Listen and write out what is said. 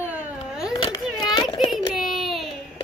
It's distracting me.